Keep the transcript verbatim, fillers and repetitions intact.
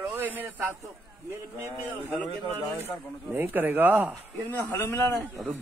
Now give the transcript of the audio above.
मेरे साथ तो मेरे मेरे मेरे हेलो के नहीं करेगा। मेरे में हेलो मिला रहा है। अरे।